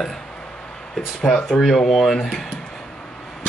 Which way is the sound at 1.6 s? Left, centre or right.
Centre.